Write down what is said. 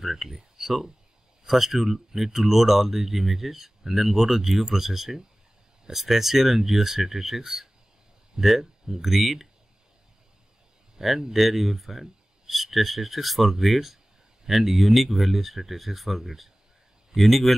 Separately. So first you need to load all these images and then go to geoprocessing, spatial and geostatistics, there grid, and there you will find statistics for grids and unique value statistics for grids. Unique value